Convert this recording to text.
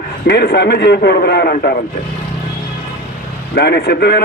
మీరు సమ్మె చేయకూడదురా అని అంటారంతే. దానికి సిద్ధమైన.